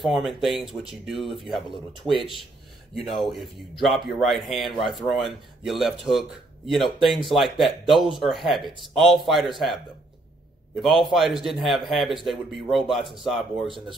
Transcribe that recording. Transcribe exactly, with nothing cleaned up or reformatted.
Performing things, what you do if you have a little twitch, you know, if you drop your right hand right throwing your left hook, you know, things like that. Those are habits. All fighters have them. If all fighters didn't have habits, they would be robots and cyborgs in this.